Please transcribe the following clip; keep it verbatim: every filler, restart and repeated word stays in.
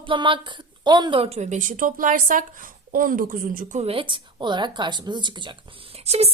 Toplamak on dört ve beşi toplarsak on dokuzuncu kuvvet olarak karşımıza çıkacak. Şimdi